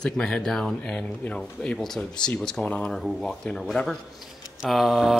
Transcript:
Stick my head down and, you know, able to see what's going on or who walked in or whatever.